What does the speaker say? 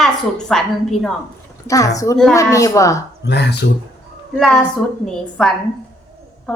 ล่าสุดฝันพี่น้อง ล่าสุดงวดนี้บ่ ล่าสุด ล่าสุดนี่ฝัน เพราะ